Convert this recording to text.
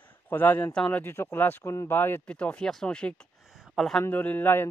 خدا ینتانگ لا دیژوق لس کُن با یودپی توفیق سونگشِک۔ الحمدللہ۔